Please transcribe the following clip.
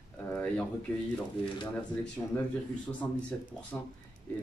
Ayant recueilli lors des dernières élections 9,77% et